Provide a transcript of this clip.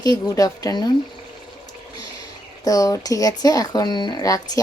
Good afternoon. তো ঠিক আছে, এখন রাখছি।